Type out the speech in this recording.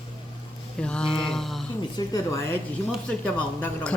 야. 힘 있을 때도 와야지. 힘 없을 때만 온다 그러면.